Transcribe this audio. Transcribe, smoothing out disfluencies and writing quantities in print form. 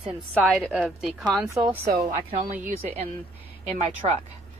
Inside of the console, so I can only use it in my truck.